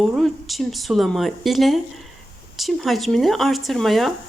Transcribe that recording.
Doğru çim sulama ile çim hacmini artırmaya.